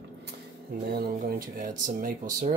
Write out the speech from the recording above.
And then I'm going to add some maple syrup.